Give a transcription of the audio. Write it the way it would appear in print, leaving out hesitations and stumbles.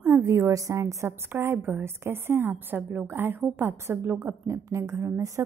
Viewers and subscribers, कैसे हैं आप सब लोग? I hope आप सब लोग अपने अपने घरों में सब।